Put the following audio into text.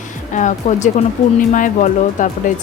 যে কোনো পূর্ণিমায় বলো, তারপরে।